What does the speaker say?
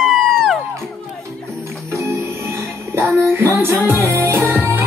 나는 멍청해.